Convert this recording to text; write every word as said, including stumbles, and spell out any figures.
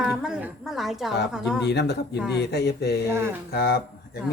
มันมันหลายเจ้า ครับ แล้วค่ะเนาะ ยินดีนำนะครับ ยินดีถ้า เอฟ เอ ครับ